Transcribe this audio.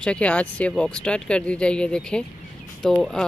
कि आज से वॉक स्टार्ट कर दी जाए। ये देखें तो।